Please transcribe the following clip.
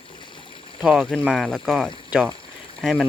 ท่อขึ้นมาแล้วก็เจาะให้มัน